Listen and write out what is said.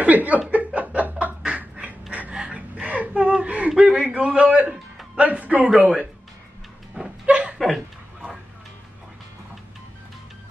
We Google it. Let's Google it.